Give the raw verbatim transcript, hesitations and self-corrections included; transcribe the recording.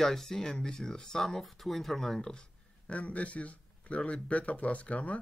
I C, and this is the sum of two internal angles. And this is clearly beta plus gamma.